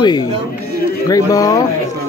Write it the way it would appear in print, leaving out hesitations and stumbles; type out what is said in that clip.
Great ball.